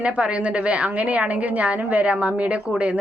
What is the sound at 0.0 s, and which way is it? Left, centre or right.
A woman's voice, right.